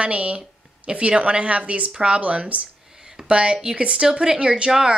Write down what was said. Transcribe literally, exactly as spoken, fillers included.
Honey if you don't want to have these problems. But you could still put it in your jar.